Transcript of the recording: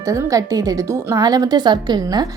അതും കട്ട് ചെയ്തെടുത്തു. നാലാമത്തെ സർക്കിളിന്